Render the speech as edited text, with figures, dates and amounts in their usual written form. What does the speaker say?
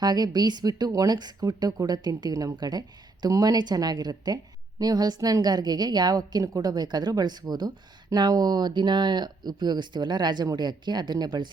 ಹಾಗೆ ಬೇಯಿಸ್ಬಿಟ್ಟು ಒಣಗಿಸ್ಬಿಟ್ಟು ಕೂಡ ತಿಂತೀವಿ ನಮ್ಮ ಕಡೆ, ತುಂಬಾ ಚೆನ್ನಾಗಿರುತ್ತೆ. ನೀವು ಹಲಸಿನ ಗಾರ್ಗೆಗೆ ಯಾವ ಅಕ್ಕಿನೂ ಕೂಡ ಬೇಕಾದರೂ ಬಳಸ್ಬೋದು. ನಾವು ದಿನ ಉಪಯೋಗಿಸ್ತೀವಲ್ಲ ರಾಜಮುಡಿ ಅಕ್ಕಿ, ಅದನ್ನೇ ಬಳಸಿ.